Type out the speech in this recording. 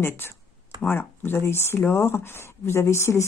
Voilà, vous avez ici l'or, vous avez ici les